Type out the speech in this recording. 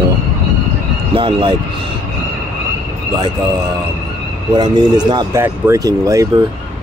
Not like what I mean is not back-breaking labor.